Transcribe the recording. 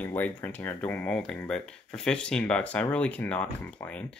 Leg printing or dual molding, but for 15 bucks, I really cannot complain.